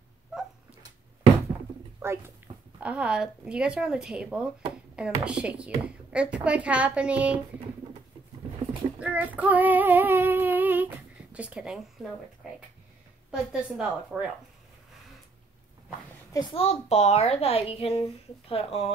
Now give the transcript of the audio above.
Like, you guys are on the table, and I'm gonna shake you. Earthquake happening. Earthquake! Just kidding. No earthquake. But doesn't that look real? This little bar that you can put on.